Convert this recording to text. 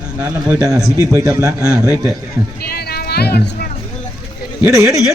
நல்லா போயிட்டாங்க, CP போயிட்டாப்ல. Right, எடு எடு.